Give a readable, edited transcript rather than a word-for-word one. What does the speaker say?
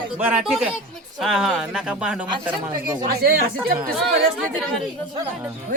बरं, ठीक आहे. हा हा, नका भांडू, म्हातारा माणूस बघू. असे असे चपटे सुपारी असले तरी.